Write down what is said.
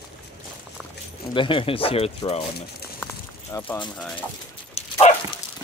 There's your throne. Up on high.